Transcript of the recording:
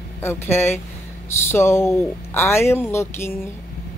Okay, so I am looking.